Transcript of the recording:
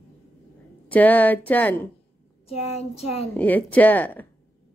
Jajan. Jajan. Ya, ja.